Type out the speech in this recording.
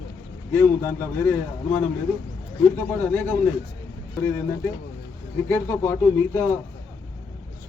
Game, దాంట్లో వేరే అనుమానం లేదు. వీటితో పాటు అనేక ఉన్నాయి. ఏంటంటే క్రికెట్తో పాటు మిగతా.